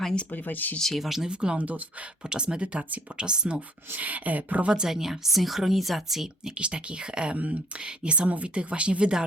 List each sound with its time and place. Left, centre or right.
0.0 s speech: centre
0.3 s speech: left
0.9 s a woman's voice: centre
1.3 s a woman's voice: centre
1.5 s a woman's voice: right
2.3 s a woman's voice: centre
3.9 s a woman's voice: right
4.7 s a woman's voice: centre
6.6 s a woman's voice: right